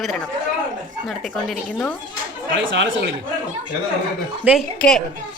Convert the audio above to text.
വിതരണം നടത്തിക്കൊണ്ടിരിക്കുന്നു. ദേ കെ.